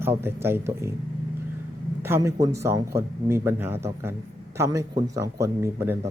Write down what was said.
เอาแต่ใจตัวเอง ทำให้คุณสองคนมีปัญหาต่อกันทำให้คุณสองคนมีประเด็นต่อ